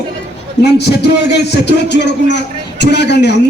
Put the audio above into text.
నన్ను శత్రువుగా శత్రువు చూడకుండా చూడకండి.